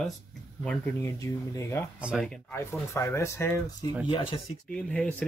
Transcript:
128 GB मिलेगा। American iPhone 5s है ये। अच्छा, 6 है।